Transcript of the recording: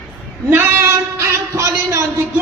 Now I'm calling on the